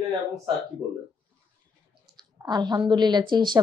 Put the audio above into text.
এবং স্যার কি বললেন? আলহামদুলিল্লাহ, চিকিৎসা।